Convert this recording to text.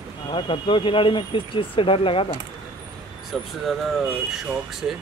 हाँ, खतरों के खिलाड़ी में किस चीज़ से डर लगा था? सबसे ज़्यादा शौक से।